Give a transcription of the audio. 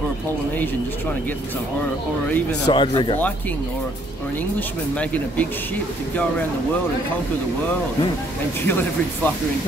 Or a Polynesian just trying to get some, or even a Viking or an Englishman making a big ship to go around the world and conquer the world and kill every fucker in.